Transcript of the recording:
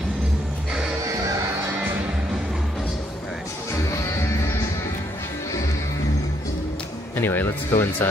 Anyway, let's go inside.